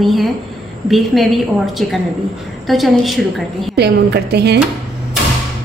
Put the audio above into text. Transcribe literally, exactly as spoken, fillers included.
हुई हैं, बीफ में भी और चिकन में भी। तो चलें शुरू करते हैं। फ्लेम ऑन करते हैं।